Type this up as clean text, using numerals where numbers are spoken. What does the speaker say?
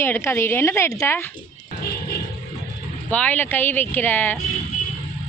எடுக்காத. என்னதான் எடுத்த? வாயில் கை வைக்கிற.